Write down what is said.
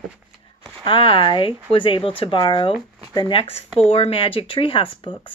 I was able to borrow the next 4 Magic Treehouse books.